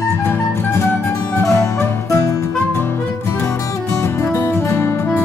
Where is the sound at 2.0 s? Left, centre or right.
Left.